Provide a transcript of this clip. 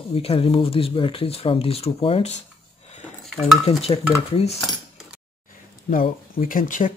We can remove these batteries from these 2 points and we can check batteries. Now we can check.